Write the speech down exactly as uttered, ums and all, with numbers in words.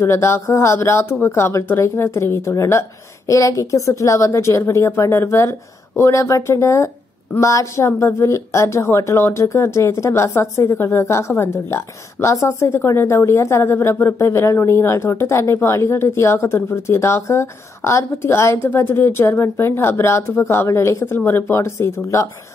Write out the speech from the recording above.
உள்ளதாக ஹபராதுவ காவல்துறையினர் தெரிவித்துள்ளனர். இலங்கைக்கு சுற்றுலா வந்த ஜெர்மனிய பெண் ஒருவர் உணவட்டன மாற்றம்பவில் என்ற ஹோட்டல் ஒன்றுக்கு இன்றைய தினம் மசாஜ் செய்து கொள்வதற்காக வந்துள்ளார். மசாஜ் செய்து கொண்டிருந்த ஊழியர் தனது பிறப்புறுப்பை விரல் நுனியினால் தொட்டு தன்னை பாலியல் ரீதியாக துன்புறுத்தியதாக அறுபத்தி ஐந்து வயதுடைய ஜெர்மன் பெண் ஹபராதுவ காவல் நிலையத்தில் முறைப்பாடு செய்துள்ளார்.